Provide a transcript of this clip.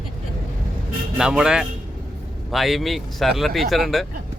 നമ്മുടെ ഭൈമി സരള ടീച്ചറുണ്ട്.